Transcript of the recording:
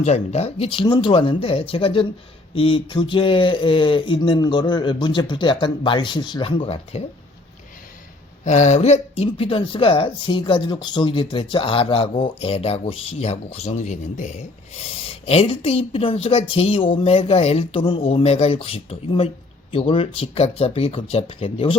자입니다. 이게 질문 들어왔는데 제가 좀 이 교재에 있는 거를 문제 풀 때 약간 말실수를 한 것 같아요. 우리가 임피던스가 세 가지로 구성이 됐더랬죠. R하고 L하고 C하고 구성이 되는데 L일 때 임피던스가 J 오메가 L 또는 오메가 L 90도. 이거 뭐 요걸 직각좌표계 극좌표계인데 여기서.